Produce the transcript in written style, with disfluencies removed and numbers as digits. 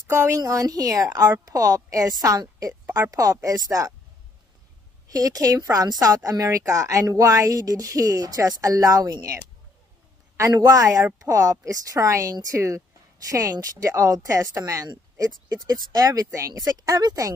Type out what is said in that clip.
Going on here, our Pope is that he came from South America, and why did he just allowing it? And why our Pope is trying to change the Old Testament? It's everything. It's like everything.